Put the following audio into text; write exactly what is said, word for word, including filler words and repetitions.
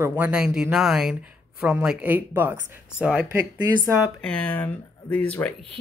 For one ninety-nine from like eight bucks. So I picked these up and these right here.